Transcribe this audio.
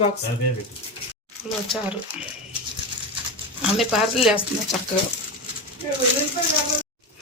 Box చారు అన్ని parcel చేస్తున్నా చక్కగా.